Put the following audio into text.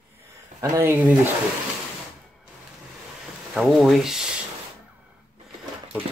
And then you give me this bit. Now all this.